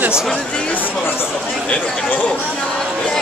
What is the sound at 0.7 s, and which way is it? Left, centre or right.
Speech, left.